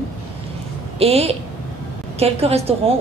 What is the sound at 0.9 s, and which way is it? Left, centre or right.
A woman's voice, right.